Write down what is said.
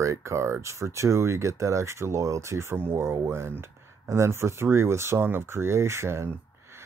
Great cards. For 2, you get that extra loyalty from Whirlwind. And then for 3, with Song of Creation,